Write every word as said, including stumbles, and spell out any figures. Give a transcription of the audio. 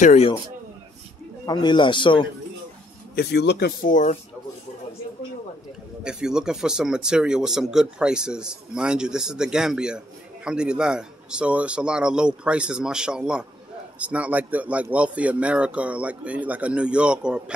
Material. Alhamdulillah. So if you're looking for if you're looking for some material with some good prices, mind you, this is the Gambia. Alhamdulillah. So it's a lot of low prices, mashallah. It's not like the like wealthy America or like like a New York or.